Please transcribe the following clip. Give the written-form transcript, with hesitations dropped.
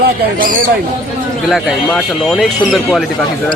Black eye, মাশাআল্লাহ, অনেক সুন্দর কোয়ালিটি পাখি জোড়া।